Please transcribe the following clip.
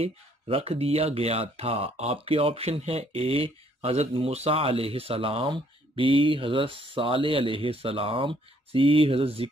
रख दिया गया था? आपके ऑप्शन है ए हज़रत मूसा अलैहिस्सलाम, बी हज़रत सालेह अलैहिस्सलाम, सी हज़रत।